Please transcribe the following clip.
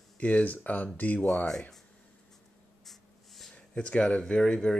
is DY. It's got a very, very